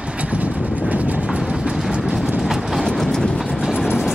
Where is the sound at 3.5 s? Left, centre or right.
Centre.